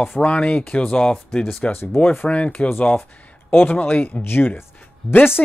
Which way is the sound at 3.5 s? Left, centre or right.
Left.